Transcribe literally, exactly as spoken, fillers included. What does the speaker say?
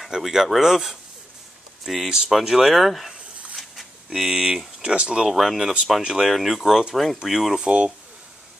That we got rid of, the spongy layer, the just a little remnant of spongy layer, new growth ring, beautiful.